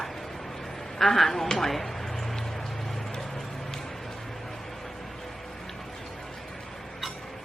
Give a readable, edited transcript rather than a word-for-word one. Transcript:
อาหารของหอย